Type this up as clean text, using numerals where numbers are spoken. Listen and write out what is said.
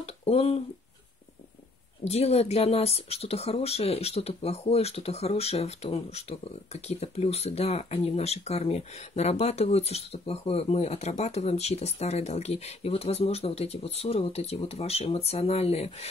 Он делает для нас что-то хорошее и что-то плохое, что-то хорошее в том, что какие-то плюсы, да, они в нашей карме нарабатываются, что-то плохое мы отрабатываем чьи-то старые долги. И вот, возможно, вот эти вот ссоры, вот эти вот ваши эмоциональные